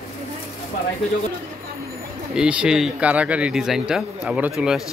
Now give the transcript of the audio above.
এই সেই কারাকারি ডিজাইনটা আবারও চলে আসছে।